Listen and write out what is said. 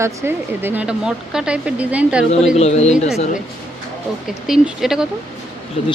আছে। এই দেখুন, এটা মটকা টাইপের ডিজাইন, তার উপরে ঝুড়ি থাকবে। ওকে, 3, এটা কত? এটা।